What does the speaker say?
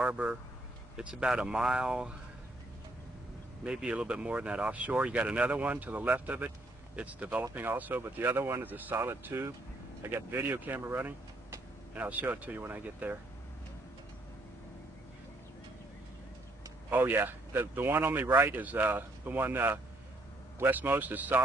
Harbor. It's about a mile, maybe a little bit more than that offshore. You got another one to the left of it. It's developing also, but the other one is a solid tube. I got video camera running, and I'll show it to you when I get there. Oh yeah, the one on the right is the one westmost is solid.